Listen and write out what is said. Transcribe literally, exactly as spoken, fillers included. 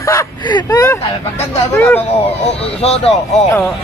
Pagkanta mo na oh, oh, sodo. Oh. Oh.